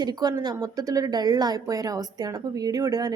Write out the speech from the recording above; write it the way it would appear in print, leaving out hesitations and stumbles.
ശരിക്കും പറഞ്ഞാൽ മൊത്തത്തിലൊരു ഡള്ളായിപ്പോയൊരവസ്ഥയാണ്. അപ്പോൾ വീഡിയോ ഇടാൻ.